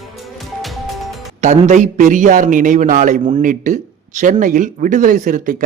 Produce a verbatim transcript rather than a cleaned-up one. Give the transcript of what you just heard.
தந்தை பெரியார் நினைவு நாளை முன்னிட்டு சென்னையில் விடுதலை சிறுத்தை.